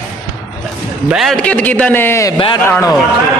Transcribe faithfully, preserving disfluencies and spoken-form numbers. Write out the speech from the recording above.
Bat कित किता ने बैट आणो।